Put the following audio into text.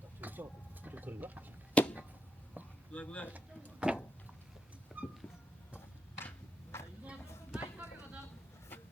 좀 그런가? 그래 그래.